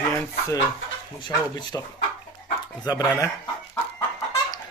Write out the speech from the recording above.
Więc musiało być to zabrane.